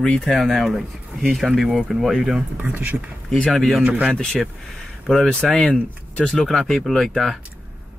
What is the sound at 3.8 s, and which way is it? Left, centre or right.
Speech, right.